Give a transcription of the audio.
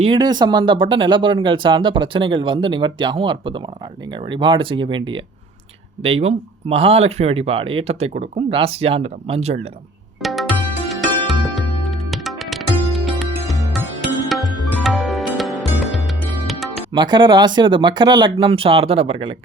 வீடு சம்பந்தப்பட்ட நிலபுலன்கள் சார்ந்த பிரச்சனைகள் வந்து நிவர்த்தியாகும் அற்புதமான நாள். நீங்கள் வழிபாடு செய்ய வேண்டிய தெய்வம் மகாலட்சுமி வழிபாடு ஏற்றத்தை கொடுக்கும். ராசியா நிறம் மஞ்சள் நிறம். மகர ராசி அல்லது மகர லக்னம் சார்ந்த நபர்களுக்கு.